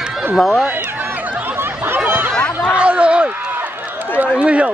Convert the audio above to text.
Máu ấy. Ôi rồi. Nguy hiểm.